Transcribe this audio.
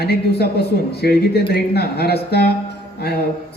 अनेक दिवसापासून शेळगी ते दहिटणा हा रस्ता.